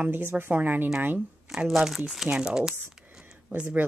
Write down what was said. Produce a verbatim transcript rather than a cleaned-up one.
Um, these were four ninety-nine. I love these candles. Was really